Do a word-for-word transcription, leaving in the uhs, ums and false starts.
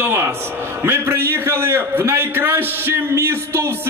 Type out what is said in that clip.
До вас. Ми приїхали в найкраще місто в світі.